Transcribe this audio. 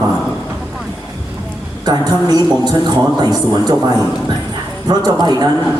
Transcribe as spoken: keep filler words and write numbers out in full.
การครั้งนี้หม่อมฉันขอไต่สวนเจ้าใบ เพราะเจ้าใบนั้น